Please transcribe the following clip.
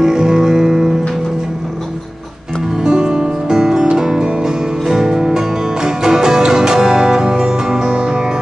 (no speech)